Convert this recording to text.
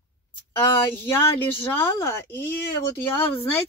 Я лежала, и вот я, знаете,